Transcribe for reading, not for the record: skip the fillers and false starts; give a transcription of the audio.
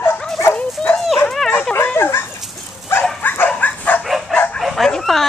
Hi, baby. How are you doing? What you find?